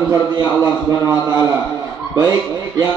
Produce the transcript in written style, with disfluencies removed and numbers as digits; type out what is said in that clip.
Artinya Allah Subhanahu wa taala. Baik, yang